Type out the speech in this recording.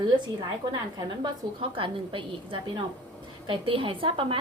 รือสิหลายกว่านั้น คันมันบ่สุกเฮาก็นึ่งไปอีกจ้ะพี่น้อง ก็ตีให้ซะประมาณ